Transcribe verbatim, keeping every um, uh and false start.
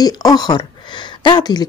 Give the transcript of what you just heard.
آخر. أعطي.